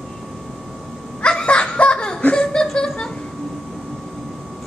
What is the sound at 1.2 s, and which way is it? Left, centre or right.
Laughter, centre.